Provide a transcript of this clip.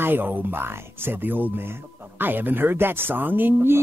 oh my," said the old man. "I haven't heard that song in years."